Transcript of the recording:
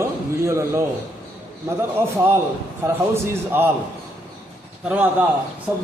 వీడియోలలో. Mother of all, her house is all. తర్వాత sub.